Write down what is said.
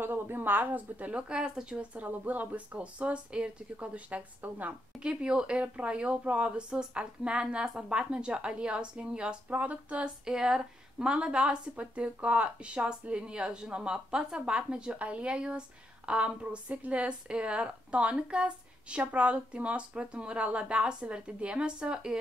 Atrodo labai mažas buteliukas, tačiau jis yra labai labai skalsus ir tikiu, kad užteks ilgam. Kaip jau ir praėjau pro visus Alkmenės arbatmedžio aliejaus linijos produktus ir man labiausiai patiko šios linijos, žinoma, pats arbatmedžių aliejus, prausiklis ir tonikas. Šie produktai, mano supratimu, yra labiausiai verti dėmesio.